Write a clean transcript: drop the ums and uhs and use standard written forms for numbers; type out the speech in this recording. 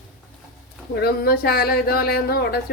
ഇവിടെ ഒന്ന് ശകലം ഇതുപോലെ ഒന്ന് ഉടച്ചു.